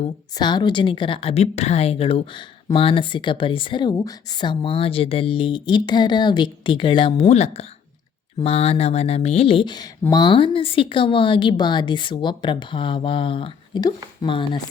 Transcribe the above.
ಸಾರ್ವಜನಿಕರ ಅಭಿಪ್ರಾಯಗಳು, ಮಾನಸಿಕ ಪರಿಸರವು ಸಮಾಜದಲ್ಲಿ ಇತರ ವ್ಯಕ್ತಿಗಳ ಮೂಲಕ ಮಾನವನ ಮೇಲೆ ಮಾನಸಿಕವಾಗಿ ಬಾಧಿಸುವ ಪ್ರಭಾವ. ಇದು ಮಾನಸಿಕ.